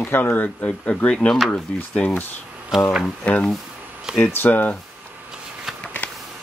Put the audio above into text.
Encounter a great number of these things, and it's